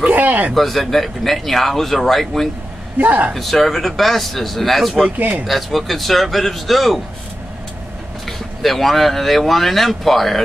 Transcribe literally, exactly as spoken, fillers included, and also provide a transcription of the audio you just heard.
Can. Because Netanyahu's a right-wing Yeah. conservative bastards, and that's what Because they can. That's what conservatives do. They want to, they want an empire.